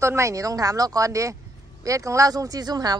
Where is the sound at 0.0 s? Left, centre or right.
Centre.